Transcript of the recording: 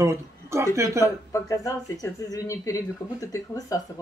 Вот. Как ты это... Показал сейчас, извини, перебью, как будто ты их высасывал.